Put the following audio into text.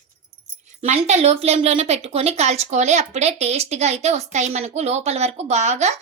మంట లో ఫ్లేమ్లోనే పెట్టుకొని కాల్చుకోవాలి. అప్పుడే టేస్ట్గా అయితే వస్తాయి మనకు, లోపల వరకు బాగా.